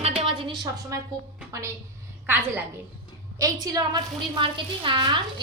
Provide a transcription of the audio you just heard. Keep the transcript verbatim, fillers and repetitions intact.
দেওয়া জিনিস সবসময় খুব মানে কাজে লাগে। এই ছিল আমার পুরীর মার্কেটিং। আর।